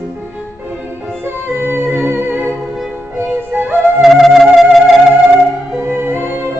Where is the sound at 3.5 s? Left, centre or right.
Right.